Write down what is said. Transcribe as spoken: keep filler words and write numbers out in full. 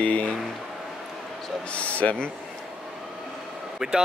Seven. Seven. We're done.